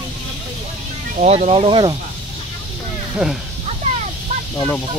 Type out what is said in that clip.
អូទៅដល់នោះហើយណោះដល់នោះបងប្អូន។